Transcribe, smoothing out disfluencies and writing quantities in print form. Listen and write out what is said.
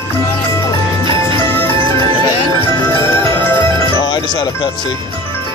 Oh, I just had a Pepsi.